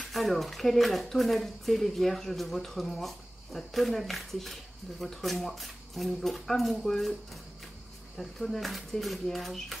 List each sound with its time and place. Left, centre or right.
0.1 s speech: centre
8.2 s speech: centre